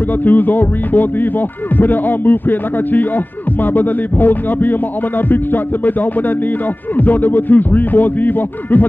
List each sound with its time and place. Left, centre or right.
0.2 s speech: left
7.0 s speech: left